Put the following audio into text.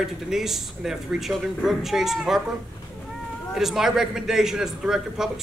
To Denise, and they have three children, Brooke, Chase, and Harper. It is my recommendation as the Director of Public